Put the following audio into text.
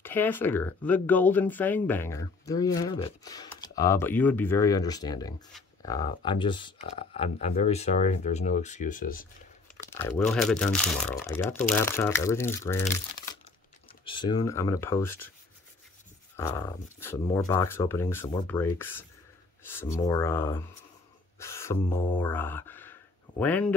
Tasigur, the Golden Fangbanger. There you have it. But you would be very understanding. I'm very sorry. There's no excuses. I will have it done tomorrow. I got the laptop. Everything's grand. Soon I'm going to post some more box openings, some more breaks, some more. When